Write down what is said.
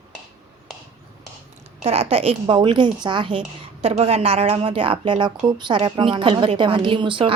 तर आता एक बाऊल घ्यायचा आहे. तर बघा, नारळामध्ये आपल्याला खूप साऱ्या प्रमाणामध्ये खलबत्त्यामधली मुसळ.